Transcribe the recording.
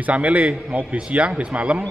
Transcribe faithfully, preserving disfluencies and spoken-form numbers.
Bisa milih mau bis siang, bis malam.